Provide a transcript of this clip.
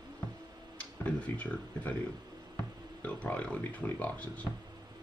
In the future, if I do, it'll probably only be 20 boxes.